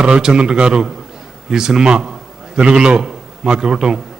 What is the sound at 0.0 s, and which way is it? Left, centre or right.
A man's voice, right.